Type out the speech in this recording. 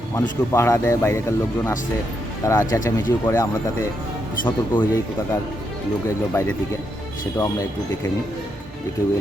মানুষকেও পাহারা দেয়, বাইরেকার লোকজন আসছে, তারা চেঁচামেচিও করে, আমরা তাতে সতর্ক হয়ে যাই কোথাকার লোক এলো বাইরে থেকে, সেটাও আমরা একটু দেখে নিই যে কেউ।